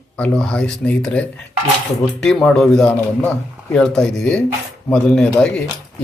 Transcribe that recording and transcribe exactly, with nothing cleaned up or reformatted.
Hello hi ಸ್ನೇಹಿತರೆ, ಇವತ್ತು ರೊಟ್ಟಿ ಮಾಡುವ ವಿಧಾನವನ್ನು ಹೇಳ್ತಾ ಇದ್ದೀವಿ. ಮೊದಲನೇದಾಗಿ.